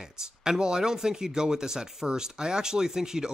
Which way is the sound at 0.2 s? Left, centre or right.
Centre.